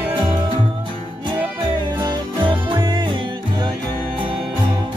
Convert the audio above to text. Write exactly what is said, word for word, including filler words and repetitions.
Y apenas te fuiste ayer.